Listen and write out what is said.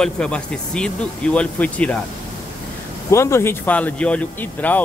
Óleo foi abastecido e o óleo foi tirado. Quando a gente fala de óleo hidráulico,